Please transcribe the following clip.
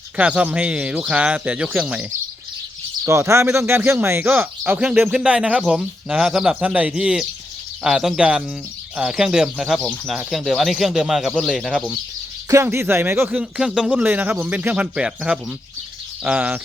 ค่าซ่อมให้ลูกค้าแต่ยกเครื่องใหม่ ก็ถ้าไม่ต้องการเครื่องใหม่ก็เอาเครื่องเดิมขึ้นได้นะครับผมนะฮะสำหรับท่านใดที่ต้องการเครื่องเดิมนะครับผมนะเครื่องเดิมอันนี้เครื่องเดิมมากับรถเลยนะครับผมเครื่องที่ใส่ใหม่ก็เครื่องตรงรุ่นเลยนะครับผมเป็นเครื่อง1,800นะครับผม